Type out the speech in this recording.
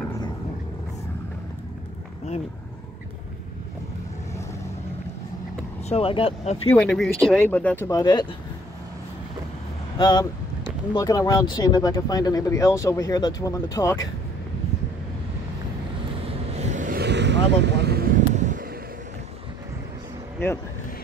So I got a few interviews today, but that's about it. I'm looking around seeing if I can find anybody else over here that's willing to talk. I love black women. Yep.